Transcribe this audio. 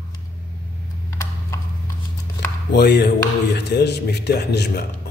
وهو يحتاج مفتاح نجمة.